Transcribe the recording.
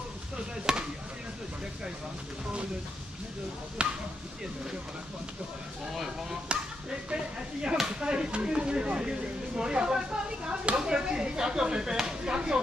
设在这里，现在这里在盖房子，那个我就不见了，就把它关掉了。还是要开。你给他叫伯伯，你给他叫。